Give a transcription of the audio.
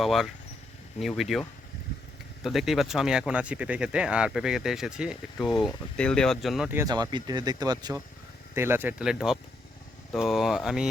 Our new video. তো দেখতেই পাচ্ছ আমি এখন আছি পেঁপে খেতে, আর পেঁপে খেতে এসেছি একটু তেল দেওয়ার জন্য, ঠিক আছে। আমার পিঠে দেখতে পাচ্ছ তেল আছে, তেলের ঢপ। তো আমি